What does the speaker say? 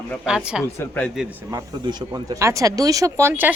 আমরা wholesale price দিয়ে দিচ্ছি মাত্র 250। আচ্ছা, 250।